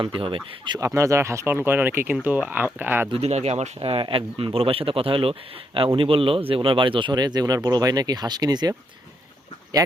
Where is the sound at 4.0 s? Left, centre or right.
Right.